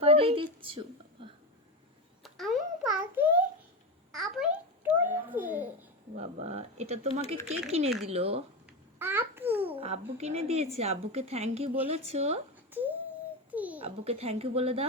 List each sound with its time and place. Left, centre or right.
0.0 s a sound: right
2.2 s babbling: centre
6.1 s a woman's voice: right
9.0 s babbling: centre
9.6 s a woman's voice: right
12.7 s a sound: centre
13.5 s babbling: centre
13.7 s a woman's voice: right